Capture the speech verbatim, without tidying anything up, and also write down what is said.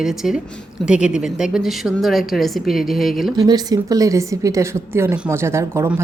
চেড়ে ঢেকে দিবেন। দেখবেন যে সুন্দর একটা রেসিপি রেডি হয়ে গেল। ডিমের সিম্পল এই রেসিপিটা সত্যি অনেক মজাদার। গরম।